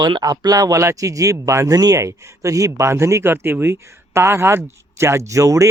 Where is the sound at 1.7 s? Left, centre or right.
Right.